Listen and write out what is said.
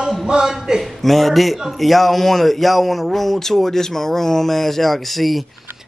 Monday. Man, y'all want a room tour? This my room, man. As y'all can see.